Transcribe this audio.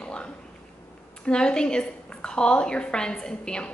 Alone. Another thing is call your friends and family.